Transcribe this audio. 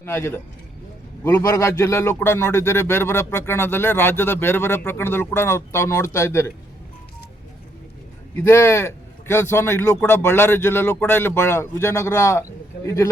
ಆಗಿದೆ. ಗುಲ್ಬರ್ಗಾ ಜಿಲ್ಲೆಯಲ್ಲೂ ಕೂಡ ನೋಡಿದ್ದೀರಿ, ಬೇರೆ ಬೇರೆ ಪ್ರಕರಣದಲ್ಲಿ, ರಾಜ್ಯದ ಬೇರೆ ಬೇರೆ ಪ್ರಕರಣದಲ್ಲೂ ಕೂಡ ತಾವು ನೋಡ್ತಾ ಇದ್ದೀರಿ. ಇದೇ ಕೆಲಸವನ್ನು ಇಲ್ಲೂ ಕೂಡ ಬಳ್ಳಾರಿ ಜಿಲ್ಲೆಯಲ್ಲೂ ಕೂಡ, ಇಲ್ಲಿ ವಿಜಯನಗರ ಈ ಜಿಲ್ಲೆ.